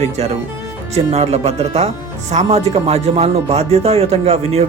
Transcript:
చిన్నారుల భద్రత, సామాజిక మాధ్యమాలను బాధ్యతాయుతంగా.